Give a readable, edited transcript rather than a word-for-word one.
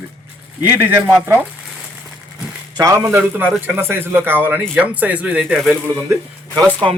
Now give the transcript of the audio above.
ఈ డిజైన్ మాత్రం చాలా మంది అడుగుతున్నారు చిన్న సైజులో కావాలని. ఎం సైజులో ఇదైతే అవైలబుల్ ఉంది. కలర్స్.